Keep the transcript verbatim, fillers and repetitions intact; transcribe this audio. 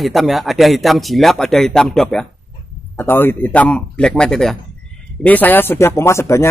Hitam ya, ada hitam jilap, ada hitam dop ya, atau hitam black matte itu ya. Ini saya sudah pompa sebanyak.